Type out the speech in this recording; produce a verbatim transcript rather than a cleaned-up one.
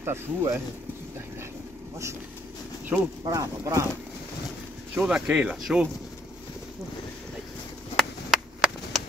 Sta su, eh. Dai, dai. Ma su. Su. Bravo, bravo. Su da chela, su.